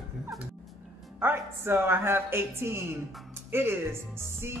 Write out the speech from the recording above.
All right, so I have 18. It is C.